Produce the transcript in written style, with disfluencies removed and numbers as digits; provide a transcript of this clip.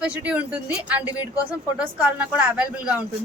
Facility ఉంటుంది. And వీటి కోసం ఫొటోస్ కావాలన్నా కూడా అవైలబుల్ గా ఉంటుంది.